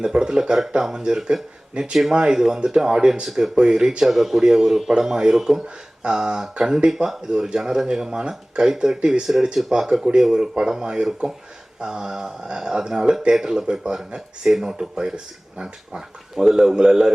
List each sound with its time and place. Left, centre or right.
0.0 s speech: centre
3.5 s speech: centre
4.0 s a man's voice: centre
5.6 s a sound: right
6.4 s speech: centre
14.4 s speech: centre